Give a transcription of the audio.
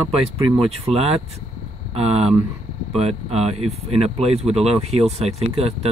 Is pretty much flat, but if in a place with a lot of hills, I think that